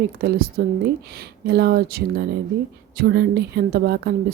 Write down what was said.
మీకు తెలుస్తుంది ఎలా వచ్చింది అనేది. చూడండి ఎంత బాగా కనిపిస్తుంది.